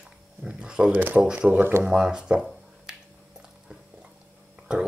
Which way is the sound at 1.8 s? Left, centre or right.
Centre.